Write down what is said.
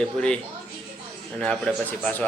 પૂરી અને આપણે પછી પાછો.